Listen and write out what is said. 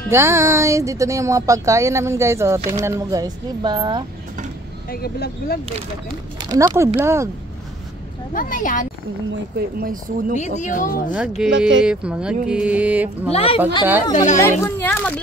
Guys, dito na yung mga pagkain namin, guys. Oh, tingnan mo, guys, di ba? Ay, vlog-vlog ba ka? Ano ko vlog? Mamaya. May sunog. Video. Mga gift, mga gift, mga pagkain. Mag-live niya, mag.